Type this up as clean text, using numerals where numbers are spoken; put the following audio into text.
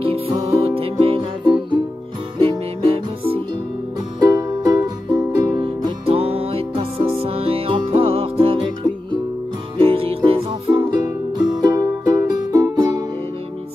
Qu'il faut aimer la vie, l'aimer même si le temps est assassin et emporte avec lui les rires des enfants. Et le